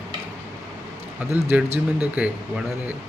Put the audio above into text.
അതിൽ ജഡ്ജ്മെന്റൊക്കെ വളരെ.